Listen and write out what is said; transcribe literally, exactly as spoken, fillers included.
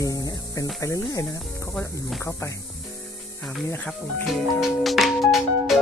เนี่ยเป็นไปเรื่อยๆนะครับเขาก็อยู่ของเขาไป ตามนี้นะครับ โอเคครับ